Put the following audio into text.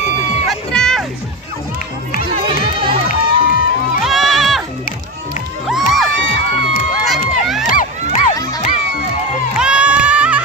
खतरा।